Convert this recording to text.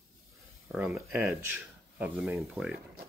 Around the edge of the main plate.